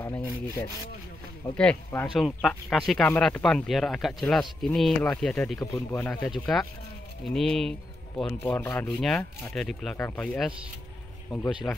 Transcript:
Ini guys. Oke, langsung tak kasih kamera depan biar agak jelas. Ini lagi ada di kebun buah naga juga. Ini pohon-pohon randunya ada di belakang Bayu S. Monggo silahkan.